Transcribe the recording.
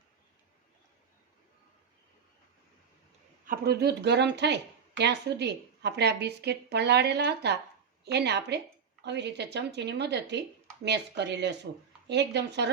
આપણું દૂધ ગરમ થાય ત્યાં સુધી આપણે આ બિસ્કિટ પલાળેલા હતા એને આપણે આવી રીતે ચમચીની મદદથી મેશ કરી લેશું. એકદમ સરસ.